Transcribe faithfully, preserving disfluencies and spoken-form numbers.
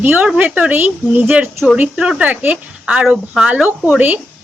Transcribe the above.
ভিডিওর ভেতরেই নিজের চরিত্রটাকে আরো ভালো করে।